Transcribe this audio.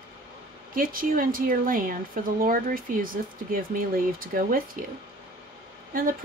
Get you into your land, for the Lord refuseth to give me leave to go with you. And the